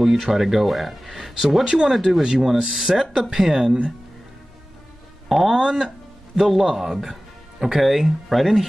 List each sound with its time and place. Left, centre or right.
0.0 s speech: centre
1.6 s speech: centre
1.9 s a man's voice: centre
5.3 s a man's voice: centre